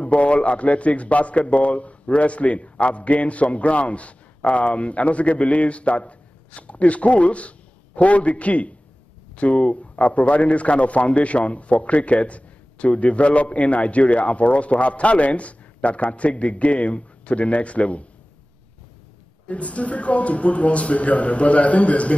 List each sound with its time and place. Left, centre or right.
0.0 s a man's voice: left
19.4 s a man's voice: left